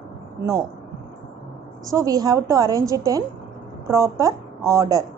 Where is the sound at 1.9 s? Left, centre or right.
Centre.